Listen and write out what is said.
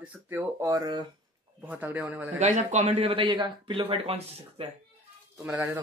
देख सकते हो और बहुत तगड़े होने वाला है। गाइस आप कमेंट में बताइएगा पिलो फाइट कौन जीत सकता है। तो मैं लगा देता हूँ।